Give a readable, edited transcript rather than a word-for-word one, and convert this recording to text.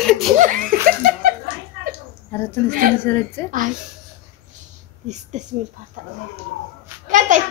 ኧረ ትንሽ ትንሽ ረጭ። አይ ደስ የሚል part አለ። ቀጣይ።